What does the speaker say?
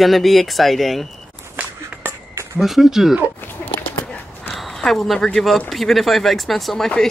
Gonna be exciting. My fidget. I will never give up, even if I have eggs mess on my face.